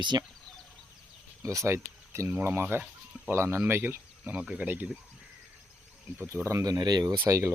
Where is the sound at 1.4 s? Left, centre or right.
Right.